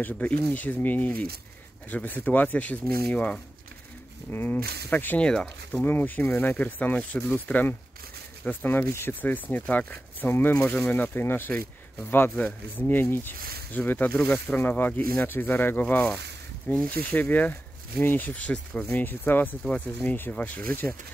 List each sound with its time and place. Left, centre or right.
0.0 s speech: left
4.3 s speech: left
5.2 s speech: centre
5.9 s speech: left
9.2 s speech: left
10.5 s speech: left
10.9 s speech: left
15.2 s speech: left
18.5 s speech: centre
18.9 s speech: left